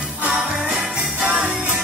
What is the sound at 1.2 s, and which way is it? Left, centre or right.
Music, centre.